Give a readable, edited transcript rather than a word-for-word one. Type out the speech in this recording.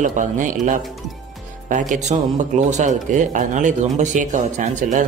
இதில் பாருங்கள், எல்லா பேக்கெட்ஸும் ரொம்ப க்ளோஸாக இருக்குது. அதனால இது ரொம்ப ஷேக் ஆக சான்ஸ் இல்லை.